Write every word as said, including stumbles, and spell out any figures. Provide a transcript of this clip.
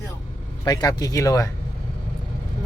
ไปกลับกี่กิโลอะ?